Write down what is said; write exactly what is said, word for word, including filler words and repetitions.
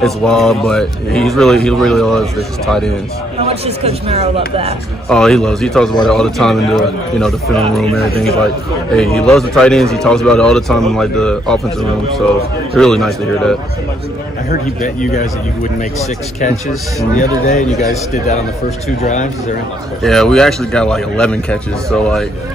It's wild, but he's really he really loves his tight ends. How much does Coach Marrow love that? Oh, he loves. He talks about it all the time in the you know the film room and everything. He's like, hey, he loves the tight ends. He talks about it all the time in like the offensive room. So it's really nice to hear that. I heard he bet you guys that you wouldn't make six catches mm-hmm. the other day, and you guys did that on the first two drives. Is there? Yeah, we actually got like eleven catches. So like.